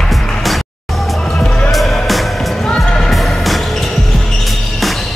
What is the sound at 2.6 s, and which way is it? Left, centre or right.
Music, centre.